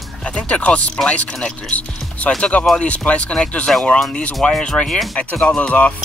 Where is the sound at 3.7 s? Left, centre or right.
Centre.